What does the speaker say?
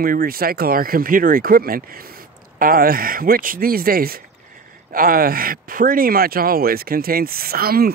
We recycle our computer equipment, which these days pretty much always contains some